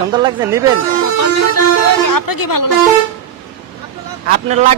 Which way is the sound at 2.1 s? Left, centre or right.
Left.